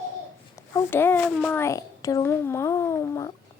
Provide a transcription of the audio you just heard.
ဟုတ်တယ်မရဲ့ဒီလိုမျိုးမောင်းမ။